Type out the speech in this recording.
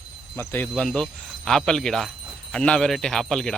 ಮತ್ತು ಇದು ಬಂದು ಆಪಲ್ ಗಿಡ, ಅಣ್ಣ ವೆರೈಟಿ ಆಪಲ್ ಗಿಡ.